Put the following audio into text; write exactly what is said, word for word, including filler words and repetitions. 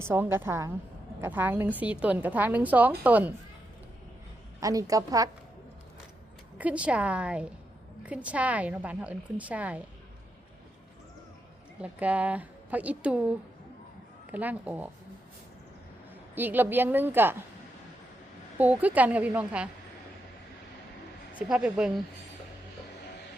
สองกระถาง กระถางหนึ่งสี่ต้น กระถางหนึ่งสองต้น อันนี้ก็ผัก ขึ้นชาย ขึ้นช่ายเนาะบ้านเฮาเอิ้นขึ้นช่าย แล้วก็ผักอีตู กำลังออก อีกระเบียงหนึงกะ ปลูกคือกันค่ะพี่น้องค่ะ สิพาไปเบิง